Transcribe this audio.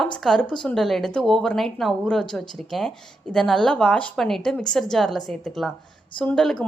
கருப்பு சுண்டல் எடுத்து over night நான் ஊற வச்சு வச்சுருக்கேன். இதை நல்லா வாஷ் பண்ணிவிட்டு மிக்சர் ஜாரில் சேர்த்துக்கலாம். சுண்டலுக்கு.